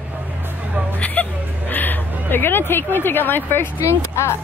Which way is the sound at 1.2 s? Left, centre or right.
Left.